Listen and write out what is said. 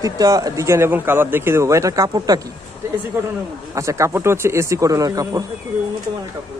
প্রতিটা ডিজাইন এবং কালার দেখিয়ে দেবো। ভাই, এটা কাপড়টা কি? এসি কটনের মধ্যে। আচ্ছা, কাপড়টা হচ্ছে এসি কটনের কাপড়, খুবই উন্নত মানের কাপড়।